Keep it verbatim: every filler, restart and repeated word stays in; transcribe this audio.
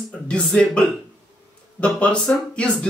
Disable. The person is